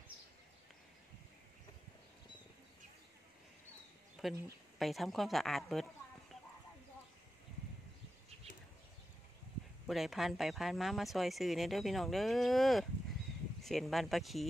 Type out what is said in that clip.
เพิ่นไปทำความสะอาดเบิด ผู้ใดผ่านไปผ่านมา มาซอยซื้อแหน่เด้อพี่น้องเด้อ เส้นบ้านปะขี